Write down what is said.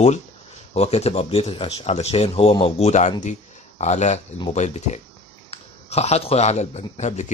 هو كاتب update علشان هو موجود عندي على الموبايل بتاعي. هدخل على ال application.